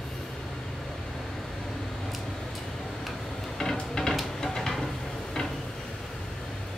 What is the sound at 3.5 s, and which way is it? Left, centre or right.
Music, centre.